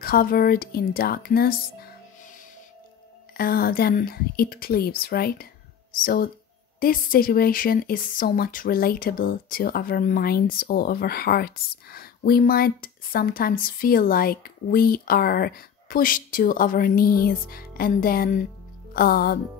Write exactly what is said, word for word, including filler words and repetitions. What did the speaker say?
Covered in darkness, uh, then it cleaves, right? So this situation is so much relatable to our minds or our hearts. We might sometimes feel like we are pushed to our knees and then uh,